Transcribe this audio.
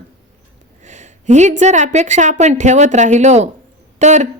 हीच जर अपेक्षा आपण ठेवत राहिलो तर.